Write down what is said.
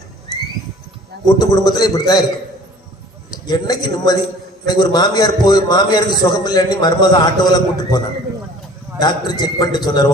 கூட்டு குடும்பத்துல இப்படித்தான் இருக்கும். என்னைக்கு நிம்மதி? இன்னைக்கு ஒரு மாமியார் போய் மாமியாருக்கு சுகம் இல்லைன்னு மருமக ஆட்டோவில் கூட்டு போனான். டாக்டர் செக் பண்ணிட்டு சொன்னார்.